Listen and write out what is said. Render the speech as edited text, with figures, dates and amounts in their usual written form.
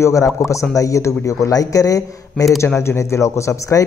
अगर आपको पसंद आई है तो वीडियो को लाइक करें, मेरे चैनल जुनैद व्लॉग को सब्सक्राइब।